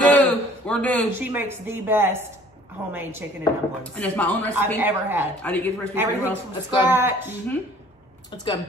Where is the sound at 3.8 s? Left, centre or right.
Centre.